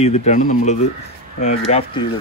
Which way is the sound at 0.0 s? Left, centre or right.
Centre.